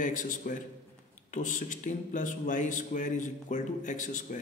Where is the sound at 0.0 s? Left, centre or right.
Left.